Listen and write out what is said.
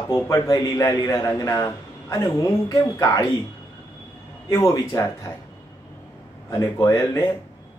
પોપટભાઈ લીલા લીલા રંગના અને હું કેમ કાળી, એવો વિચાર થાય. અને કોયલને